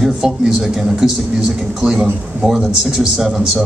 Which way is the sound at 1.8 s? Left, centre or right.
Centre.